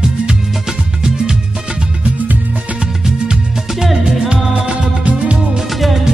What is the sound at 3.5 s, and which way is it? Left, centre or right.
Music, centre.